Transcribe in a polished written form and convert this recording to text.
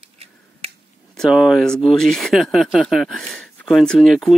To jest guzik. W końcu nie.